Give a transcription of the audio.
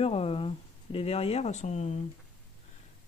Les verrières sont.